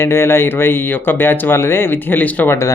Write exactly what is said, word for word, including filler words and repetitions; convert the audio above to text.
రెండు వేల ఇరవై ఒక్క బ్యాచ్ వాళ్ళదే విత్ లిస్ట్లో పడ్డది.